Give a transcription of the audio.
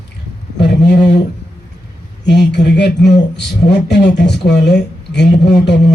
మరి మీరు ఈ క్రికెట్ను స్పోర్టివ్గా తీసుకోవాలి. గెలుపు.